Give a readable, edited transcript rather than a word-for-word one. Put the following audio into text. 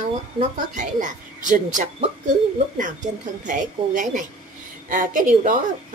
Nó có thể là rình rập bất cứ lúc nào trên thân thể cô gái này. Cái điều đó.